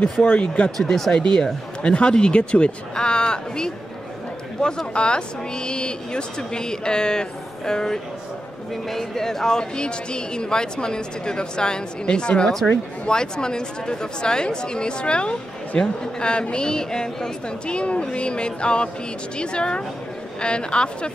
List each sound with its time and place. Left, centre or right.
0.2 s speech: left
0.7 s speech: centre
1.1 s speech: left
17.7 s speech: left